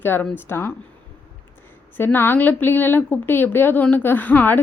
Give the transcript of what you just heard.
ஆரம்பிச்சிட்டான். சரி, நாங்களே பிள்ளைங்களெல்லாம் கூப்பிட்டு எப்படியாவது ஒன்று ஆடு.